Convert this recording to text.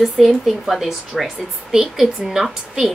The same thing for this dress. It's thick, it's not thin.